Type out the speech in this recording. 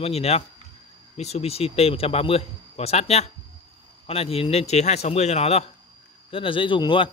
Bác nhìn thấy không? Mitsubishi T130 vỏ sắt nhá. Con này thì nên chế 260 cho nó thôi. Rất là dễ dùng luôn.